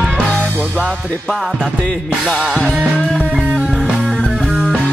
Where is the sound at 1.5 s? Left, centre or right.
Right.